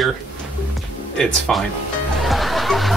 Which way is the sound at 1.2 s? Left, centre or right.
Centre.